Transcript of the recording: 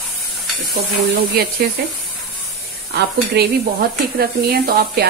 इसको भून लूंगी अच्छे से। आपको ग्रेवी बहुत थिक रखनी है तो आप प्याज।